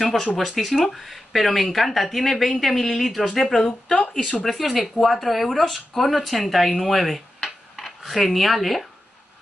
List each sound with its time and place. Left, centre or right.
0.0 s speech: centre
3.6 s speech: centre
4.5 s speech: centre